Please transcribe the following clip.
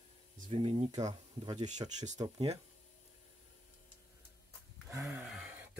Z wymiennika 23 stopnie.